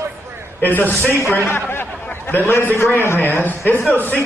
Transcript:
It's a secret that Lindsey Graham has. It's no secret.